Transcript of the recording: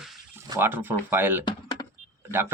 Water proof oil. Doctor.